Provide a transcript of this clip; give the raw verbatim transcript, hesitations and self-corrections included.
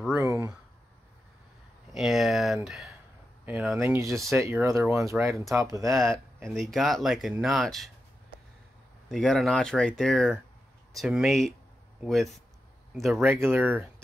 Room, and you know, and then you just set your other ones right on top of that, and they got like a notch. They got a notch right there to mate with the regular.